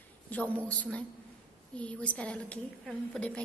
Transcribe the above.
De almoço, né? E eu vou esperar ela aqui pra mim poder pegar.